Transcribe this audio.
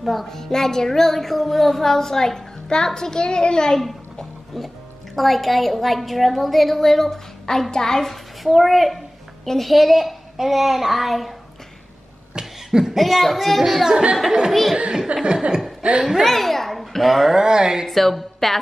And I did a really cool move. I was like about to get it, and I dribbled it a little. I dived for it and hit it, and then I landed on my feet and ran. All right. So